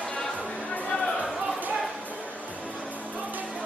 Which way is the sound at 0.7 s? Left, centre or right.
Left.